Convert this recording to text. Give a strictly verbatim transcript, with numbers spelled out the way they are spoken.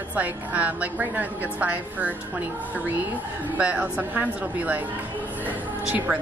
It's like, um, like right now I think it's five for twenty-three, but sometimes it'll be like cheaper.